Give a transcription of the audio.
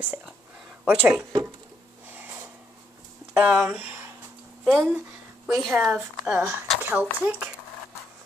Sale or trade. Then we have Celtic.